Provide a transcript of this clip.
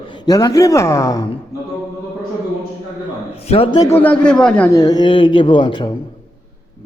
Ja nagrywam. No to proszę wyłączyć nagrywanie. Żadnego nagrywania nie wyłączam.